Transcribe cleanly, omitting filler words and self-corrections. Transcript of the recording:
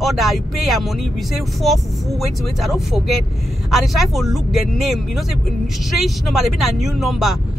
Order, you pay your money, you say four fufu, wait, wait, I don't forget. I dey try for look the name. You know say strange number, they been a new number.